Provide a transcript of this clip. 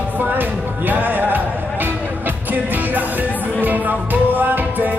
Fein, ja, ja. Khedira, Özil und auch Boateng.